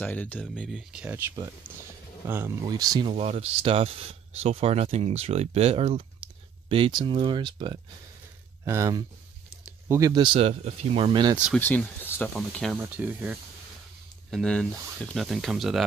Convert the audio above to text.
Excited to maybe catch, but we've seen a lot of stuff so far. Nothing's really bit our baits and lures, but we'll give this a few more minutes. We've seen stuff on the camera too here, and then if nothing comes of that,